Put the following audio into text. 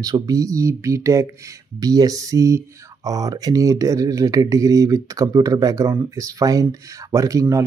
So BE, BTech, BSc or any related degree with computer background is fine. Working knowledge.